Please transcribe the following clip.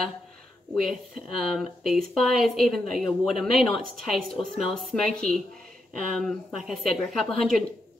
With these fires, even though your water may not taste or smell smoky. Like I said, we're a couple hundred